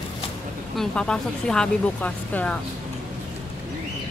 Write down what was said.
Papasok si Habi bukas, kaya.